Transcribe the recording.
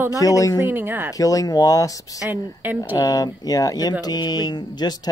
Well, not even cleaning up. Killing wasps. And emptying. Yeah, emptying, just